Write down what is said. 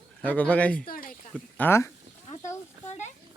हो का, बघा हे. हा. आता ऊस तोडाय.